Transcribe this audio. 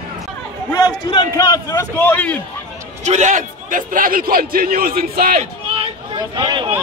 We have student cards, let's go in. Students, the struggle continues inside.